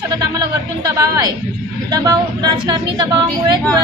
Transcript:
शकत. आम्हाला वरतून दबाव आहे. दबाव, राजकारणी दबावामुळे. धुळं.